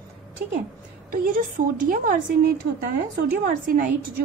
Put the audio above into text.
ठीक है, तो ये जो सोडियम आर्सेनेट होता है, सोडियम आर्सेनाइट जो